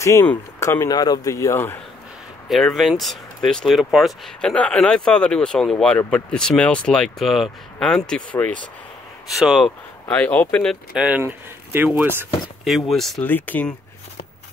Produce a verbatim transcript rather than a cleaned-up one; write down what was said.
Steam coming out of the uh, air vents, these little parts, and I, and I thought that it was only water, but it smells like uh, antifreeze. So I opened it and it was it was leaking.